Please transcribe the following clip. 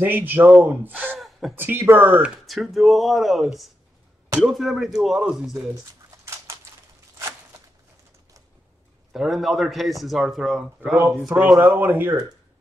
Zay Jones. T-Bird. Two dual autos. You don't see that many dual autos these days. They're in the other cases are thrown. Thrown. I don't want to hear it.